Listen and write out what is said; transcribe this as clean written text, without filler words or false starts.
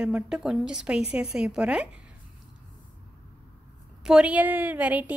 மட்டும் கொஞ்சம் ஸ்பைஸியாக செய்ய போகிறேன். பொரியல் வெரைட்டி.